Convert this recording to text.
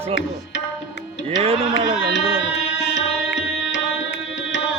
ಏನು ಮಾಡೋದು ಅಂದ್ರೆ.